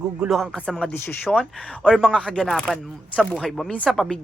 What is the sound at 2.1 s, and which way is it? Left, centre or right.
Speech, left.